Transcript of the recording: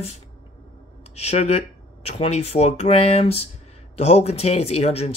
Sugar, 24 grams. The whole container is 800.